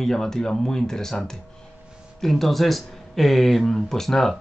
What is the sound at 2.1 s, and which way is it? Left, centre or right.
Speech, centre.